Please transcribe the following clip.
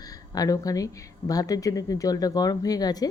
আর ওখানে ভাতের জন্য কিন্তু জলটা গরম হয়ে গেছে।